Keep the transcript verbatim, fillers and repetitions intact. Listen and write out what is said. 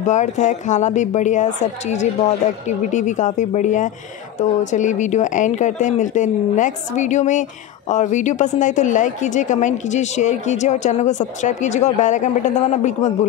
Worth है, खाना भी बढ़िया है, सब चीज़ें बहुत, एक्टिविटी भी काफ़ी बढ़िया है। तो चलिए वीडियो एंड करते हैं, मिलते हैं नेक्स्ट वीडियो में। और वीडियो पसंद आई तो लाइक कीजिए, कमेंट कीजिए, शेयर कीजिए और चैनल को सब्सक्राइब कीजिएगा और bell icon button दबाना बिल्कुल मत भूलना।